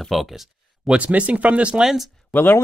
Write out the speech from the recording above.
Focus. What's missing from this lens? Well, it only